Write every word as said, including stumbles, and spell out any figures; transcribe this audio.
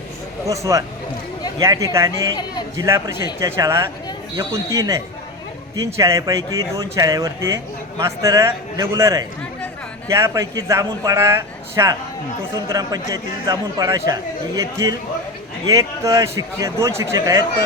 कोसवण या ठिकाणी जिल्हा परिषदच्या शाळा एकूण तीन आहे. तीन शाळेपैकी दोन शाळेवरती मास्तर रेग्युलर आहे. त्यापैकी जामूनपाडा शाळा, कोसवण ग्रामपंचायतीतील जामूनपाडा शाळा येथील एक शिक्षक, दोन शिक्षक आहेत.